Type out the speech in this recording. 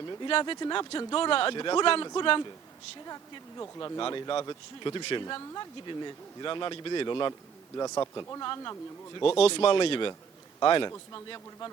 Hilafeti ne yapacaksın? Doğru Kur'an Şeriat gelmesin Kur'an. ülkeye. Şeriat gel yok lan. Yani hilafet kötü bir şey mi? İranlılar gibi mi? İranlar gibi değil. Onlar biraz sapkın. Onu anlamıyorum. O Osmanlı gibi. Aynen. Osmanlı'ya kurban.